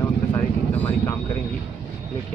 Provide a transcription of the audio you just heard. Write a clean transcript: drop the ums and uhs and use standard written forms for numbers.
उन पर सारी टीम हमारी काम करेंगी। लेकिन।